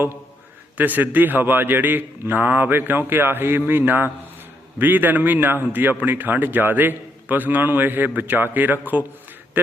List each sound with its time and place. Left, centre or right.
0.8 s a man's voice: right